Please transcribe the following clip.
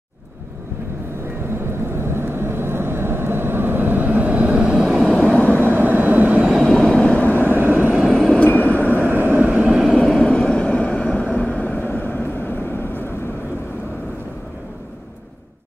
(no speech)